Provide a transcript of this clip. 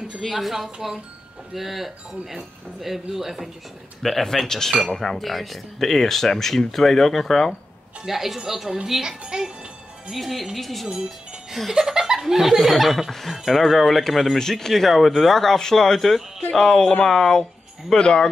Dan gaan we gewoon Avengers kijken. De Avengers film gaan we kijken. De eerste. En misschien de tweede ook nog wel. Ja, Age of Ultron, maar die is niet zo goed. En dan gaan we lekker met een muziekje gaan we de dag afsluiten. Allemaal bedankt.